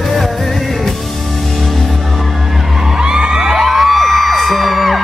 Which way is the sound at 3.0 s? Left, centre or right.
Right.